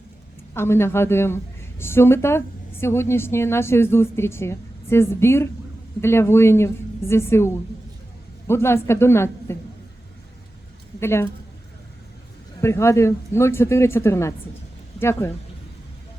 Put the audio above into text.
А ми нагадуємо, що мета сьогоднішньої нашої зустрічі – це збір для воїнів ЗСУ. Будь ласка, донатьте для бригади 0414. Дякую.